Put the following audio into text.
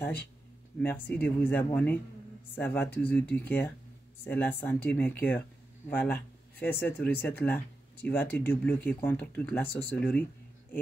Merci de vous abonner. Ça va toujours du cœur. C'est la santé, mes cœurs. Voilà. Fais cette recette-là. Tu vas te débloquer contre toute la sorcellerie.